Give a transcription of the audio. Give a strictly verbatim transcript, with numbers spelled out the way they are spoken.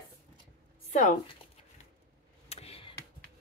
So.